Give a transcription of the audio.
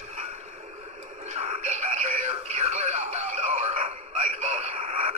Dispatcher here. You're cleared outbound. Over. Thanks, boss.